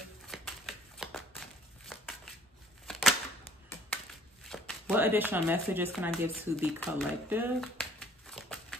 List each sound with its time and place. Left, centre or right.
0.3 s a sound: centre
4.5 s speech: centre
8.3 s typewriter: centre